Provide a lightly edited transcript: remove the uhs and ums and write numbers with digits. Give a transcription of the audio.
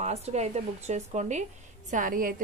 ఫాస్ట్గా అయితే బుక్ చేసుకోండి. శారీ అయితే.